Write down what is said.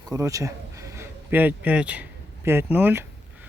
Коротше, 5550.